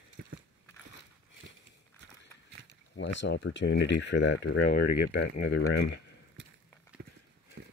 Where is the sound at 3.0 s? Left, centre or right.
Left.